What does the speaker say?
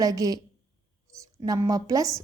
ನಮ್ಮ ಪ್ಲಸ್.